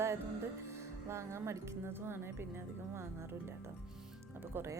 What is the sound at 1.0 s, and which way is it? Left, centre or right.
A woman's voice, right.